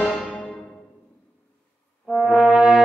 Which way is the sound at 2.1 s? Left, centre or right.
Centre.